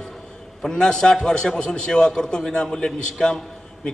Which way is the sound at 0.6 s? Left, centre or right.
Centre.